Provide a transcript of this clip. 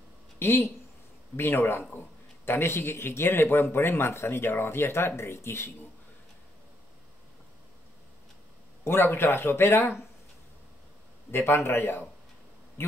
Y vino blanco. También si quieren le pueden poner manzanilla, la manzanilla está riquísimo. Una cuchara sopera de pan rallado. Y